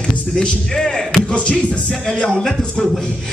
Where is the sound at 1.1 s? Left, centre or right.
Left.